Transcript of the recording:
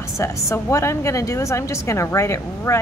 So what I'm going to do is I'm just going to write it right